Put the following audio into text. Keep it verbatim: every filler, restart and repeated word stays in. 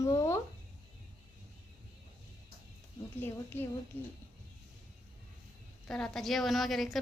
हो, उठली उठली उठली. तर आता जेवण वगैरे कर.